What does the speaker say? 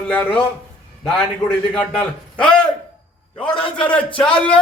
దానికి కూడా ఇది కట్టాలి. ఎవడైనా సరే చాలే.